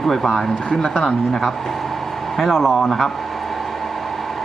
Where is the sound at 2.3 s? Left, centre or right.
Centre.